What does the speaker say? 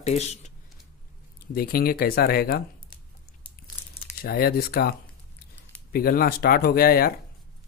Test देखेंगे कैसा रहेगा। शायद इसका पिघलना स्टार्ट हो गया यार।